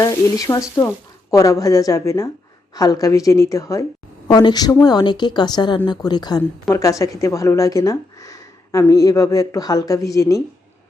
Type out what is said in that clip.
ইলিশ মাছ তো কড়া ভাজা যাবে না, হালকা ভেজে নিতে হয়। অনেক সময় অনেকে কাঁচা রান্না করে খান। আমার কাঁচা খেতে ভালো লাগে না, আমি এভাবে একটু হালকা ভেজে নিই।